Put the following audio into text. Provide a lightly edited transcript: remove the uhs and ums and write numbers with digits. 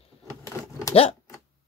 Yeah.